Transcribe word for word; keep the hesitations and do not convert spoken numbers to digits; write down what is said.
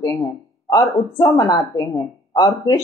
हैं और उत्सव मनाते हैं और कृष्ण।